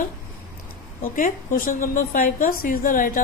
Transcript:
Okay, question number 5 का C is the right.